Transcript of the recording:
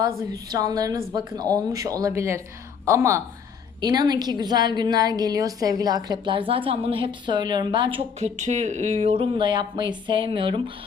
Bazı hüsranlarınız bakın olmuş olabilir. Ama inanın ki güzel günler geliyor sevgili akrepler. Zaten bunu hep söylüyorum. Ben çok kötü yorum da yapmayı sevmiyorum.